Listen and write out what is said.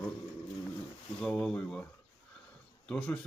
Завалило. То щось.